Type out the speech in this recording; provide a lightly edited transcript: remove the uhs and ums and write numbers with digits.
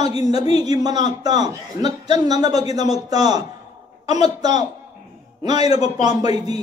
ꯅꯕꯤꯒꯤ ꯃꯅꯥꯛꯇ ꯅꯛꯆꯟꯅꯅꯕꯒꯤꯗꯃꯛꯇ ꯑꯃꯠꯇ ꯉꯥꯏꯔꯕ ꯄꯥꯝꯕꯩꯗꯤ।